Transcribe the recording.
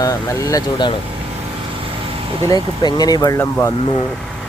നല്ല ചൂടാണ്. ഇതിലേക്ക് ഇപ്പം എങ്ങനെ ഈ വെള്ളം വന്നു?